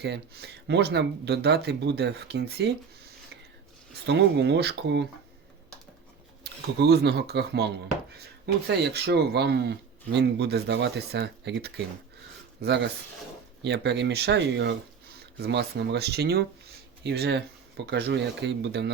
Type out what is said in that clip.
Можна додати буде в кінці столову ложку кукурузного крахмалу. Ну, це якщо вам він буде здаватися рідким. Зараз я перемішаю його з маслом, розчиню і вже покажу, який буде в нас.